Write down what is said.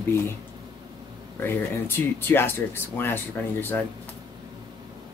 B right here, and two asterisks, one asterisk on either side.